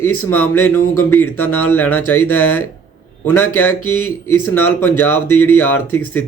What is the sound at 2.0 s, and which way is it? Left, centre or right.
Speech, left.